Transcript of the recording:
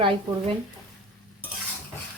Try করবেন।